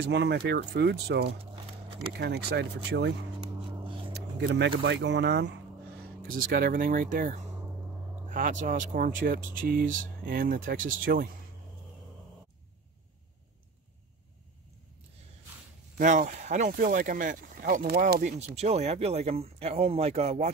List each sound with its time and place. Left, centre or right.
0.0 s speech: right
16.0 s speech: right